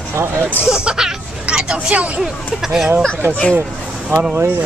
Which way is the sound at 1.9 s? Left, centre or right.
Right.